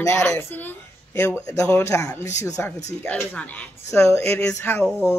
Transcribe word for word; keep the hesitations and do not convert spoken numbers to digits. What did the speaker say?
Accident? It the whole time she was talking to you guys. It was on accident. So it is how old?